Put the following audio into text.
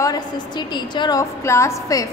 Your SST teacher of class 5th.